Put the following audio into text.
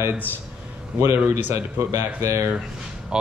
Whatever we decide to put back there.